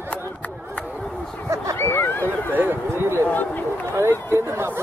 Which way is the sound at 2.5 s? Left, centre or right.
Right.